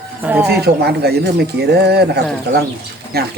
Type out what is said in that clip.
เอฟซีโชคมันก็อย่าลืมแม่เก๋เด้อนะครับ ผมกำลังย่าง